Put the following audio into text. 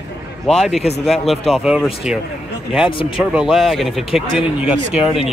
Why? Because of that liftoff oversteer. You had some turbo lag, and if it kicked in and you got scared and you